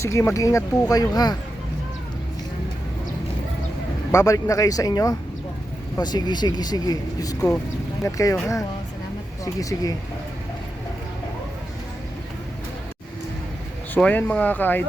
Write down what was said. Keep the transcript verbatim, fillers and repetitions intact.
Sige, mag-iingat po kayo ha. Babalik na kayo sa inyo? O sige, sige, sige. Diyos ko. Ingat kayo ha. Po, salamat po. Sige, sige. So ayan mga ka-idol.